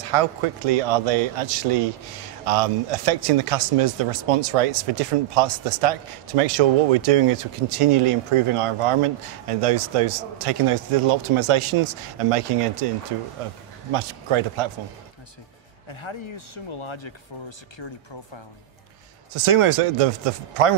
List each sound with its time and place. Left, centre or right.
0.0 s speech: right
13.9 s speech: right
15.9 s speech: left
19.3 s speech: right